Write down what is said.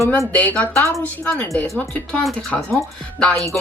그러면 내가 따로 시간을 내서 tutor한테 가서 나 이거.